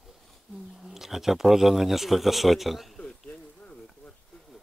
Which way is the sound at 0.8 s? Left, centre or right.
Centre.